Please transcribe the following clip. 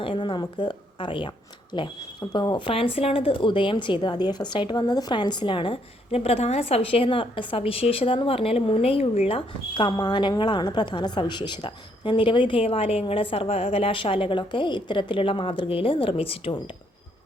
എന്ന് നമുക്ക് അറിയാം അല്ലേ. അപ്പോൾ ഫ്രാൻസിലാണിത് ഉദയം ചെയ്തത്. ആദ്യം ഫസ്റ്റായിട്ട് വന്നത് ഫ്രാൻസിലാണ്. പിന്നെ പ്രധാന സവിശേഷത എന്ന് പറഞ്ഞാൽ മുനയുള്ള കമാനങ്ങളാണ് പ്രധാന സവിശേഷത. പിന്നെ നിരവധി ദേവാലയങ്ങൾ, സർവകലാശാലകളൊക്കെ ഇത്തരത്തിലുള്ള മാതൃകയിൽ നിർമ്മിച്ചിട്ടുമുണ്ട്.